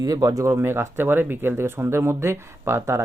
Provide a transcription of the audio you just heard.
বজ্রগর্ভ মেঘ আসতে পারে বিকেল থেকে সন্ধ্যের মধ্যে বা তার।